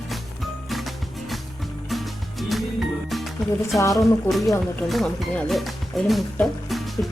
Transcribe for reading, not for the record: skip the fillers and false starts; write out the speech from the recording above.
നമുക്കിത് ചാറൊന്ന് കുറുകി വന്നിട്ടുണ്ട്. നമുക്കിനി അതിൽ മുട്ട.